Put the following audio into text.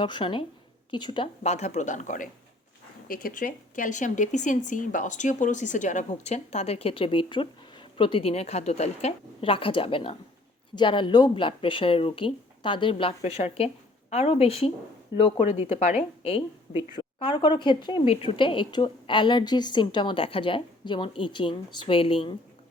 অ্যাবজর্পশনে কিছুটা বাধা প্রদান করে। এক্ষেত্রে ক্যালসিয়াম ডেফিসিয়েন্সি বা অস্টিওপোরোসিসে যারা ভুগছেন তাদের ক্ষেত্রে বিটরুট প্রতিদিনের খাদ্য তালিকায় রাখা যাবে না। যারা লো ব্লাড প্রেশারের রোগী তাদের ব্লাড প্রেশারকে আরও বেশি লো করে দিতে পারে এই বিটরুট। কারো কারো ক্ষেত্রে বিটরুটে একটু অ্যালার্জির সিমটমও দেখা যায়, যেমন ইচিং, সোয়েলিং।